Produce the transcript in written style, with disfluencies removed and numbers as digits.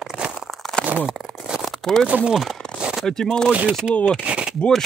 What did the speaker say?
Вот. Поэтому этимология слова борщ.